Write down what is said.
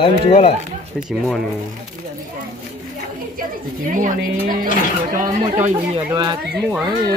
Em chúa là thế chỉ mua này. Chỉ mua đi, mua cho nhiều nhiều rồi chỉ mua.